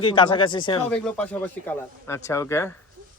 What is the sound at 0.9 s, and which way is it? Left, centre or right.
Speech, centre.